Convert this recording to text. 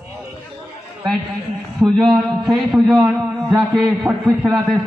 সুজন, সেই সুজন যাকে short pitch খেলাতে।